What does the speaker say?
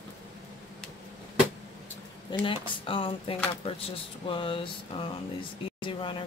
The next thing I purchased was these Easy Runner.